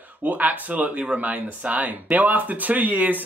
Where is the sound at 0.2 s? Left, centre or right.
Right.